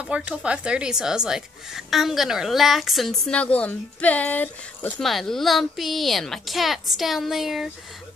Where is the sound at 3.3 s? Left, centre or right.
Centre.